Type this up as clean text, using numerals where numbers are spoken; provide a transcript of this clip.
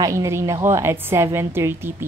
Na rin ako at 7:30.